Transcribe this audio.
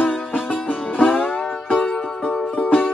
(no speech)